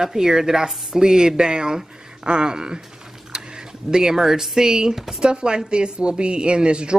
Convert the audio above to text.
Up here that I slid down, the Emerge-C, stuff like this will be in this drawer.